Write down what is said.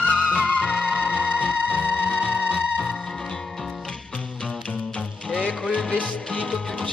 E col vestito più.